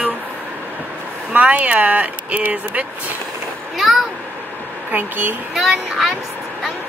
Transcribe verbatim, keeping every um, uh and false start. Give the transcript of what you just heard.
Maya is a bit no cranky. No, I'm, I'm, I'm